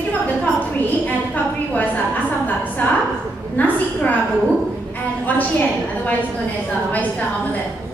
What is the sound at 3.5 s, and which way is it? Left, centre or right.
Speech, left.